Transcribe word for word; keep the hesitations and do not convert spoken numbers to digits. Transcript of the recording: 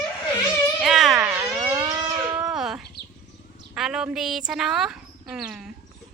อ่าโอ้ อารมณ์ดีชะเนาะอืม